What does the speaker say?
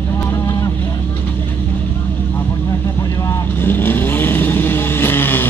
A pojďme se podívat.